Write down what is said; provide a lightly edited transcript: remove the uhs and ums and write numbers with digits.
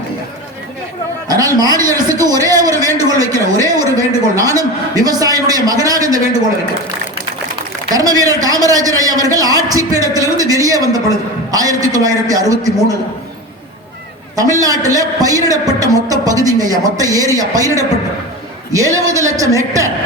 அதனால் மாநில அரசுக்கு ஒரே ஒரு வேண்டுகோள் வைக்கிறேன், ஒரே ஒரு வேண்டுகோள். நானும் விவசாயினுடைய மகனாக இந்த வேண்டுகோளை வைக்கிறேன். கர்ம வீரர் காமராஜர் ஐயா அவர்கள் ஆட்சி பீடத்திலிருந்து வெளியே வந்த பொழுது 1963 தமிழ்நாட்டில் பயிரிடப்பட்ட மொத்த பகுதிங்க ஐயா, மொத்த ஏரியா பயிரிடப்பட்ட 70 லட்சம் ஹெக்டேர்.